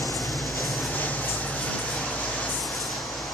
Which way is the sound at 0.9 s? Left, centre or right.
Centre.